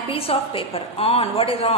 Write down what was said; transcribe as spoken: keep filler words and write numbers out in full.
Piece of paper. On, what is on?